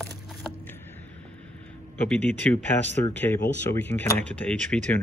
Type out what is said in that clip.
OBD2 pass-through cable so we can connect it to HP Tuner.